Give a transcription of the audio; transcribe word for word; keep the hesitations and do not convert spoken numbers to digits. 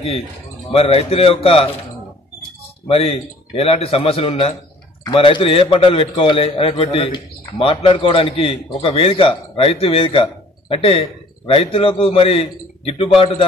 మరి రైతుల యొక్క మరి ఎలాంటి సమస్యలు ఉన్నా, మరి రైతులు ఏ పంటలు పెట్టుకోవాలి అనేటువంటి మాట్లాడుకోవడానికి ఒక వేదిక, రైతు వేదిక. అంటే రైతులకు మరి గిట్టుబాటు ధర.